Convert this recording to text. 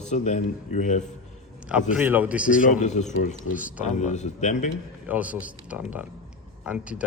So then you have A preload, this is from Preload, this is for standard. And this is damping. Also standard. Anti.